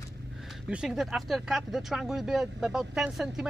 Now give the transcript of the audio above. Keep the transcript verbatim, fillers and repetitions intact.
You think that after cut the trunk will be about ten centimeters?